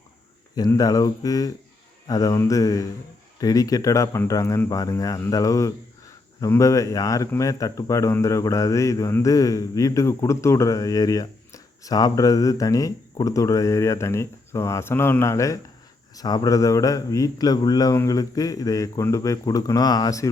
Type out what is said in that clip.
எந்த அளவுக்கு அதை வந்து டெடிக்கேட்டடாக பண்ணுறாங்கன்னு பாருங்கள். அந்த அளவு ரொம்பவே யாருக்குமே தட்டுப்பாடு வந்துடக்கூடாது. இது வந்து வீட்டுக்கு கொடுத்து விட்ற ஏரியா, சாப்பிட்றது தனி, கொடுத்து விட்ற ஏரியா தனி. ஸோ அசனம்னாலே சாப்பிட்றத விட வீட்டில் உள்ளவங்களுக்கு இதை கொண்டு போய் கொடுக்கணும்.